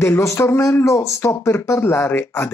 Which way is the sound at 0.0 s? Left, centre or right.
Left.